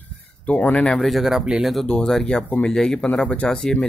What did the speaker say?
तो on an average अगर आप ले लें तो 2000 की आपको मिल जाएगी। 1550 ये मेरे।